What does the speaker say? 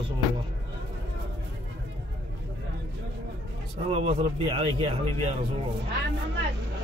رسول الله. صلوات ربي عليك يا حبيبي يا رسول الله.